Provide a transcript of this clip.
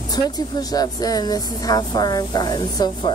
20 push-ups, and this is how far I've gotten so far.